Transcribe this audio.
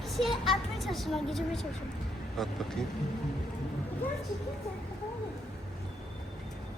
Bir şey atmaya çalışıyorum, geçirmeye çalışıyorum. At bakayım. Biraz çekilsen kafama.